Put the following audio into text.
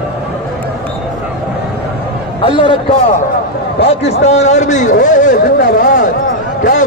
अल्लाह रखा पाकिस्तान आर्मी, ओए जिंदाबाद। क्या।